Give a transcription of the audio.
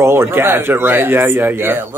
Or gadget, right? Yes. Yeah.